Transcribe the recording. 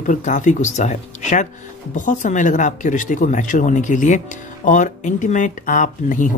ऊपर काफ़ी गुस्सा है। शायद बहुत समय लग रहा है आपके रिश्ते को मैच्योर होने के लिए और इंटीमेट आप नहीं हो।